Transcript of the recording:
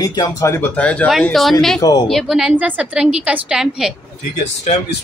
कि हम खाली बताया जा रहे हैं, वन टोन में ये बोनांजा सतरंगी का स्टैम्प है। ठीक है, स्टैम्प।